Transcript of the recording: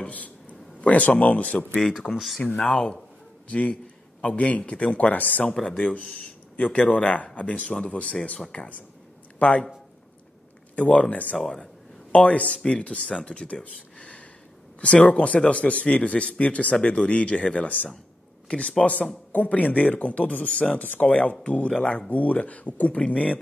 Põe a sua mão no seu peito como sinal de alguém que tem um coração para Deus. E eu quero orar abençoando você e a sua casa. Pai, eu oro nessa hora. Ó Espírito Santo de Deus, que o Senhor conceda aos teus filhos espírito de sabedoria e de revelação. Que eles possam compreender com todos os santos qual é a altura, a largura, o comprimento.